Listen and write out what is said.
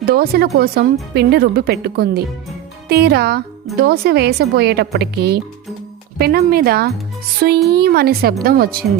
దోశల కోసం పిండి రుబ్బి పెట్టుకుంది. తీరా దోశ వేసబోయేటప్పటికీ పెనం మీద సుయ్యమని శబ్దం వచ్చింది.